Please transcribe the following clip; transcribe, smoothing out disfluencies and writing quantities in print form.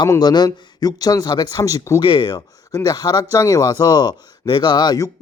남은 거는 6,439개예요. 근데 하락장에 와서 내가